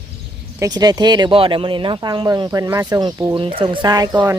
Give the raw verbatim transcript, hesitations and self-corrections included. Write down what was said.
จักสิได้เทหรือบ่เดี๋ยวมื้อนี้เนาะฟังเบิ่งเพิ่นมาส่งปูนส่งทรายก่อน